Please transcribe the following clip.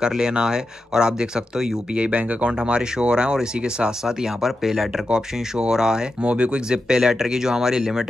कर लेना है और आप देख सकते हो UPI bank account हमारे शो हो रहा है और इसी के साथ साथ यहाँ पर पे लेटर का ऑप्शन शो हो रहा है। मोबीक्विक जिप पे लेटर की जो हमारी लिमिट